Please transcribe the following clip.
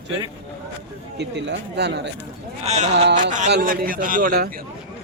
कितीला जाणार आहे. तर हा कालवडींचा जोडा.